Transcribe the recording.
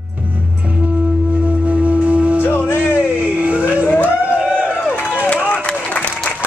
Tony!